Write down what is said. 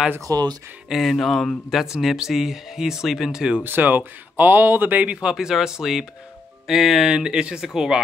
Eyes closed, and that's Nipsey. He's sleeping too. So all the baby puppies are asleep, and it's just a cool ride.